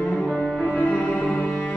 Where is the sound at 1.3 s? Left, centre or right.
Left.